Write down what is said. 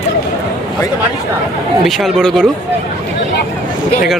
বিশাল বড় গরু। 11।